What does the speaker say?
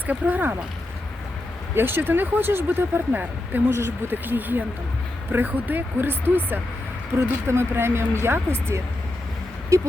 Програма. Якщо ти не хочеш бути партнером, ти можеш бути клієнтом. Приходи, користуйся продуктами преміум якості і